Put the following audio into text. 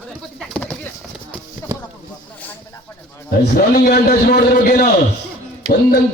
Running and touch ಮಾಡಿದ್ರ ಮುಖೇನ ಒಂದಂಕ.